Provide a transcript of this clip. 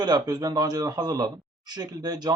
Şöyle yapıyoruz. Ben daha önceden hazırladım. Şu şekilde cam.